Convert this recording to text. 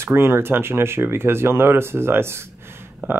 Screen retention issue, because you'll notice as I